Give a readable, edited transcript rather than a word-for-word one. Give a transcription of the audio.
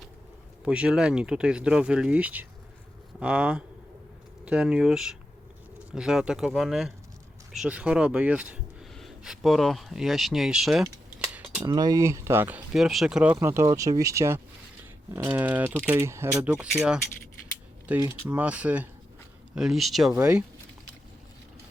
Po zieleni tutaj zdrowy liść, a ten już zaatakowany przez chorobę jest sporo jaśniejszy. No i tak, pierwszy krok no to oczywiście tutaj redukcja tej masy liściowej.